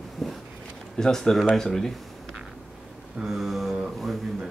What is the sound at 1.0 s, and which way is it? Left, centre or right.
Speech, centre.